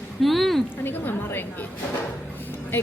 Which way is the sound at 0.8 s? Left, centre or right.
Left.